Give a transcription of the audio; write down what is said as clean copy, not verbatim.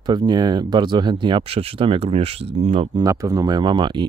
Pewnie bardzo chętnie ja przeczytam, jak również no, na pewno moja mama i